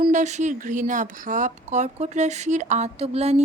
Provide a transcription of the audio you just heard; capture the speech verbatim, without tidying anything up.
রাশির ঘৃণা ভাব, কর্কট রাশির আত্মগ্লানি।